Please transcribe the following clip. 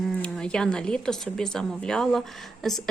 Я на літо собі замовляла з.